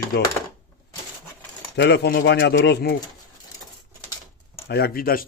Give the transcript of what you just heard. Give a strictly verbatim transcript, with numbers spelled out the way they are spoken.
Do telefonowania, do rozmów. A jak widać,